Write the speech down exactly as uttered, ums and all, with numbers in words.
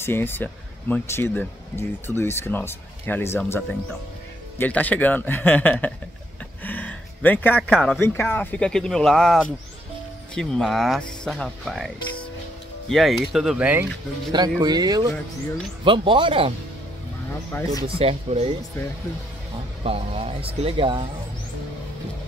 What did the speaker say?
Ciência mantida de tudo isso que nós realizamos até então. E ele tá chegando. Vem cá, cara, vem cá, fica aqui do meu lado. Que massa, rapaz. E aí, tudo bem? Tudo Tranquilo? Tranquilo. Vambora? Rapaz, tudo certo por aí? Tudo certo. Rapaz, que legal.